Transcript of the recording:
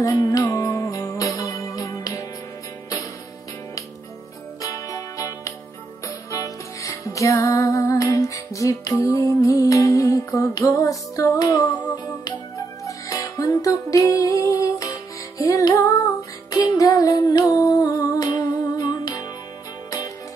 Tindalanon. Janji pini kogosto untuk di hilo kindalanon.